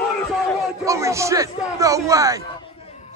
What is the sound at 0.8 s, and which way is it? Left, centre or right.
Speech, centre.